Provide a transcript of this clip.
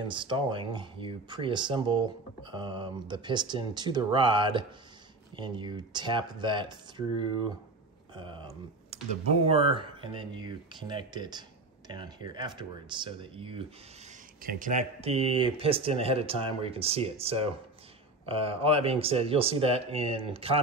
Installing, you preassemble the piston to the rod and you tap that through the bore, and then you connect it down here afterwards so that you can connect the piston ahead of time where you can see it. So all that being said, you'll see that in